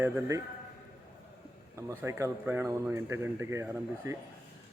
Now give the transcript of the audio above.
ನಮ್ಮ ಸೈಕಲ್ ಪ್ರಯಾಣವನ್ನು 8 ಗಂಟೆಗೆ ಆರಂಭಿಸಿ.